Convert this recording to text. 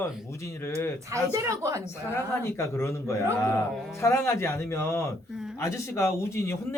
우진이를 잘 되라고 하는 거야. 사랑하니까 그러는 거야. 그럼, 그럼. 사랑하지 않으면 아저씨가 우진이 혼내.